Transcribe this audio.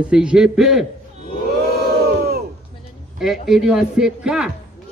CGB. É NOCK.